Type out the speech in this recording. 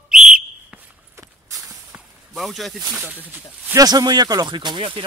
Mola mucho decir pito antes de pitar. Yo soy muy ecológico, voy a tirar.